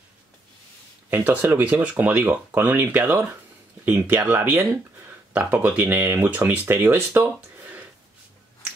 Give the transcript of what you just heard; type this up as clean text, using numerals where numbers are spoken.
Entonces lo que hicimos, como digo, con un limpiador, limpiarla bien. Tampoco tiene mucho misterio esto.